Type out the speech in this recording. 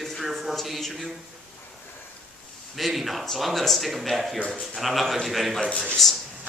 Three or four to each of you? Maybe not. So I'm going to stick them back here, and I'm not going to give anybody threes.